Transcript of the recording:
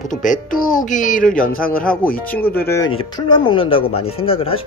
보통 메뚜기를 연상을 하고 이 친구들은 이제 풀만 먹는다고 많이 생각을 하실